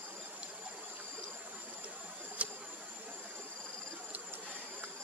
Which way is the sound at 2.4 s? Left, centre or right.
Right.